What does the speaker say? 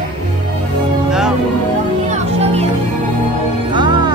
No. I'll show you.